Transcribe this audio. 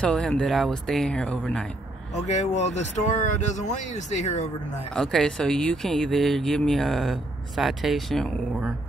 Told him that I was staying here overnight. Okay, well, the store doesn't want you to stay here over tonight. Okay, so you can either give me a citation or...